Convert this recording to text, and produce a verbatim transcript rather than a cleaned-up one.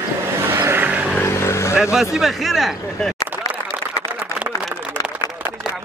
Derbasî be xêr e.